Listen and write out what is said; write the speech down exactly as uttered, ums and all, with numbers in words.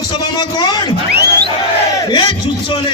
લોકસભામાં કોણ? એ જુસ્સો.